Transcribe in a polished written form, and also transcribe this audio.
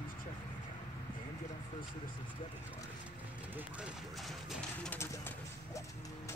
Checking account and get our First Citizens debit card, and we'll credit your account with $200.